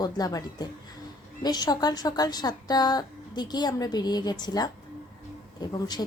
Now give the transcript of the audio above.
ওদলাবাড়িতে। বেশ সকাল সকাল 7টার দিকেই আমরা বেরিয়ে গেছিলাম এবং